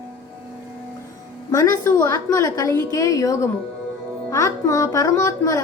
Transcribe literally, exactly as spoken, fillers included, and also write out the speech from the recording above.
మనసు ఆత్మల కలయికే యోగము. ఆత్మ పరమాత్మల.